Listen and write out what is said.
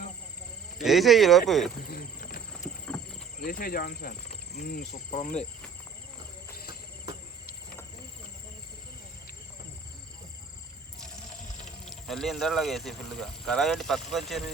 వేసేయి లోపు. వేసే Johnson. Super ఉంది. మళ్ళీ ఇందరిలాగా వేసి ఫుల్గా కళాగడ్డి పక్కకు వచ్చారు.